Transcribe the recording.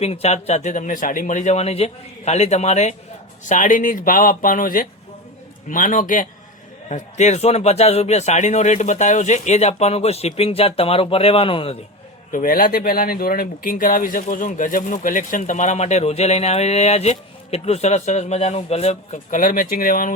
Charge સાથે તમને સાડી મળી જવાની છે. ખાલી તમારે સાડીની જ ભાવ આપવાનો છે. માનો કે 1350 રૂપિયા સાડીનો રેટ બતાવ્યો છે, એ જ આપવાનો, કોઈ શિપિંગ ચાર્જ તમારા ઉપર રહેવાનો નથી. તો વહેલા તે પહેલાંની ધોરણે બુકિંગ કરાવી શકો છો. ગજબનું કલેક્શન તમારા માટે રોજે લઈને આવી રહ્યા છે. કેટલું સરસ સરસ મજાનું કલર મેચિંગ રહેવાનું.